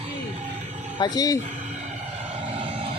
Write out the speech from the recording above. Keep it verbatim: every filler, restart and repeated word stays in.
Hachi.